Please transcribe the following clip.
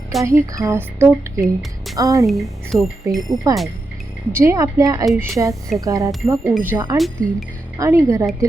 काही खास तोटके आणि सोपे उपाय, जे आपल्या आयुष्यात सकारात्मक ऊर्जा आणतील आणि घरातील.